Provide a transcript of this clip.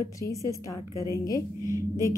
3 से स्टार्ट करेंगे। देखिए।